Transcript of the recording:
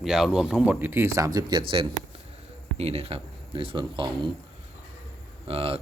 ยาวรวมทั้งหมดอยู่ที่ 37 เซน นี่นะครับ ในส่วนของ